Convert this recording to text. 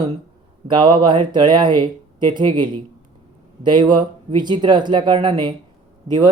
गावाबाहेर तळे आहे तेथे गेली. दैव विचित्र असल्याकारणाने दिवस.